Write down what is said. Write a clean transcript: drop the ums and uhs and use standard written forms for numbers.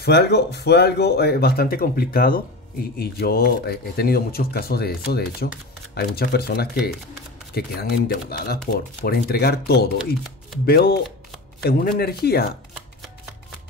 Fue algo bastante complicado y yo he tenido muchos casos de eso. De hecho, hay muchas personas que quedan endeudadas por entregar todo. Y veo en una energía.